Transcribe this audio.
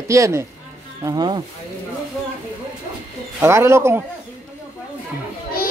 Tiene. Ajá. Agárrelo con.